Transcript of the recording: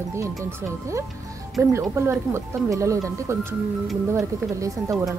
ఉంది ఎంట్రన్స్లో అయితే. మేము లోపల వరకు మొత్తం వెళ్ళలేదంటే కొంచెం ముందు వరకు అయితే వెళ్ళేసి అంత ఓవరాల్.